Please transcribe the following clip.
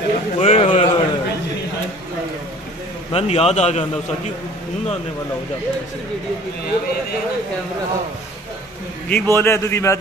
ओए होए होए, मैं याद आ जाता उस्ताद जी, खून आने वाला हो जाता है। की बोल रहे तुसी? मैं।